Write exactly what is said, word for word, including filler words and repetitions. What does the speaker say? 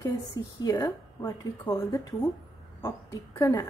You can see here what we call the two optic canals.